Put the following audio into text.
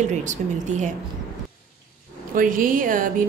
Rates पे मिलती है। और ये अभी।